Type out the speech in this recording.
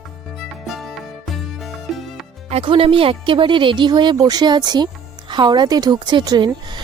এখন আমি একেবারে রেডি হয়ে বসে আছি। হাওড়াতে ঢুকছে ট্রেন।